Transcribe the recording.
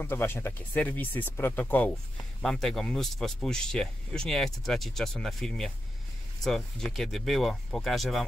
Są to właśnie takie serwisy z protokołów. Mam tego mnóstwo, spójrzcie. Już nie chcę tracić czasu na filmie, co gdzie kiedy było. Pokażę Wam.